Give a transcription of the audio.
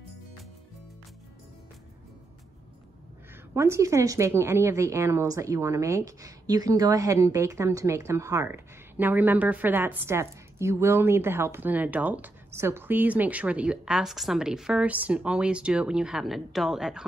Once you finish making any of the animals that you want to make, you can go ahead and bake them to make them hard. Now remember, for that step, you will need the help of an adult, so please make sure that you ask somebody first and always do it when you have an adult at home.